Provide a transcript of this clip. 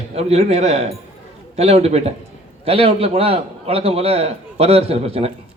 அப்படின்னு சொல்லிட்டு நேராக கல்யாணம் வீட்டு போயிட்டேன். கல்யாண வீட்டில் போனால் வழக்கம் போல் வரதட்சணை பிரச்சனை.